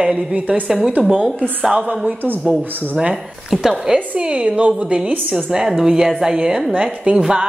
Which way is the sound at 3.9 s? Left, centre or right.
Right.